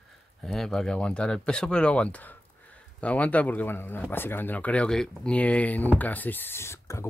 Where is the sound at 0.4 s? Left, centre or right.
Centre.